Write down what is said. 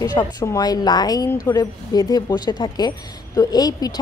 সব সময় লাইন ধরে বেঁধে বসে থাকে। তো এই পিঠা।